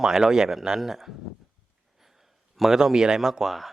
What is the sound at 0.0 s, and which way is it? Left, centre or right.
Speech, centre.